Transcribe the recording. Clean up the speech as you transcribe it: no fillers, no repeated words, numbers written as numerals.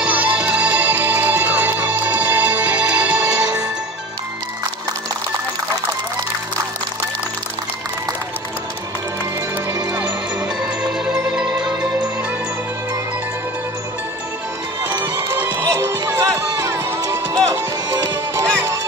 好，3、2、1。